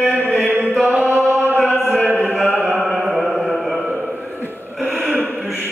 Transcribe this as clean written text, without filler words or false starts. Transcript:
İmdad Zeynep.